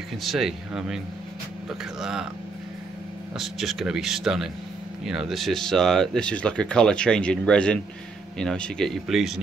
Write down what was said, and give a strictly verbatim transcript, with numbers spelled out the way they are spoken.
You can see, I mean, look at that. That's just gonna be stunning. You know, this is uh, this is like a colour changing resin. You know, so you get your blues and